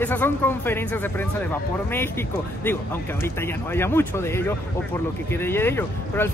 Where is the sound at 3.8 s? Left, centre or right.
Centre.